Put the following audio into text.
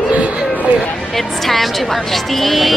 It's time to watch the